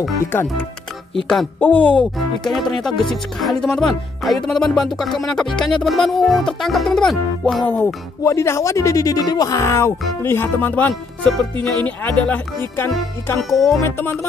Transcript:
Ikan. Ikan. Wow. Ikannya ternyata gesit sekali teman-teman. Ayo teman-teman bantu kakak menangkap ikannya teman-teman. Oh, tertangkap teman-teman. Wow. Wadidah, wadidah, wow. Lihat teman-teman, sepertinya ini adalah ikan komet teman-teman.